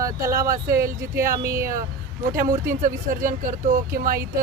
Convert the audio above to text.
तलाव असेल जिथे आम्ही मोठ्या मूर्तींचं विसर्जन करतो किंवा इतर.